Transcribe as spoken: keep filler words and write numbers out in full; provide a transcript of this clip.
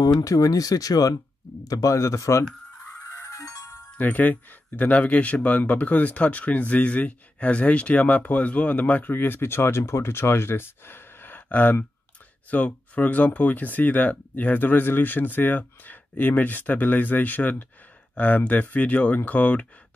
When you switch it on, the buttons at the front, okay, the navigation button, but because it's touchscreen, it's easy. It has H D M I port as well, and the micro U S B charging port to charge this. Um, so for example, you can see that it has the resolutions here, image stabilization, um, the video encode,